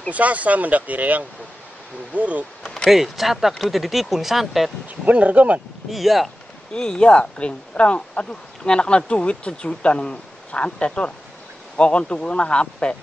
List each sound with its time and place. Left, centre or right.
0.1 s speech: right
2.9 s speech: centre
5.0 s speech: right
5.9 s speech: centre
6.7 s speech: centre